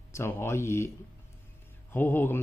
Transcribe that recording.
就可以好好咁。